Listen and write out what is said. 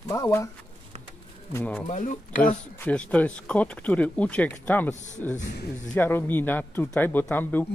Mała. No. Malutka. To jest, przecież to jest kot, który uciekł tam z Jaromina tutaj, bo tam był